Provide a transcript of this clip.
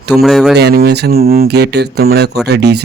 তোমরা এবার অ্যানিমেশন গেটের তোমরা কটা।